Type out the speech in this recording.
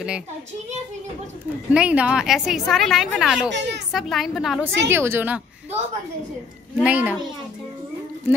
नहीं ना, ऐसे ही सारे लाइन बना लो, सब लाइन बना लो, सीधे हो जाओ ना। दो बंदे से। नहीं ना।